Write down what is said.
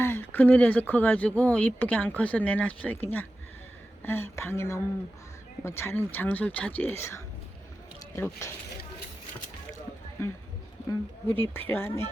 그늘에서 커가지고 이쁘게 안 커서 내놨어요 그냥. 방이 너무 뭐 장소를 차지해서 이렇게. 물이 필요하네.